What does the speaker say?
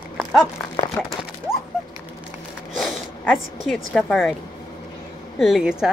Oh, okay. That's cute stuff already. Lisa.